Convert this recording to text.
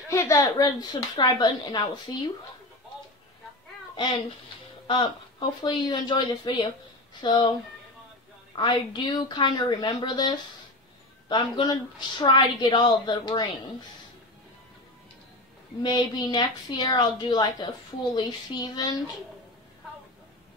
Hit that red subscribe button and I will see you. And hopefully you enjoy this video. So, I do kind of remember this, but I'm going to try to get all the rings. Maybe next year I'll do like a fully seasoned.